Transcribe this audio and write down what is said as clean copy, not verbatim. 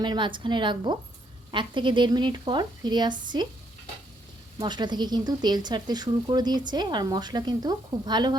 মাঝখানে রাখবো। 1 থেকে 1.5 মিনিট পর ফিরে আসছি। মশলা থেকে কিন্তু তেল ছাড়তে শুরু করে দিয়েছে আর মশলা কিন্তু খুব ভালোভাবে।